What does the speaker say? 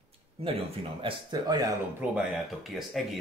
Nagyon finom, ezt ajánlom, próbáljátok ki, ezt egész.